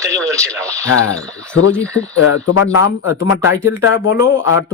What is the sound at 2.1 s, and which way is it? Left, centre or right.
Speech, left.